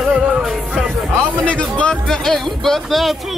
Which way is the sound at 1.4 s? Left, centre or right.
Left.